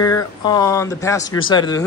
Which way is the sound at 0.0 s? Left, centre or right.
Centre.